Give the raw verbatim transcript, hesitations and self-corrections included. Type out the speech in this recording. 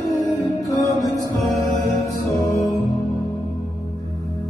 Come expresso.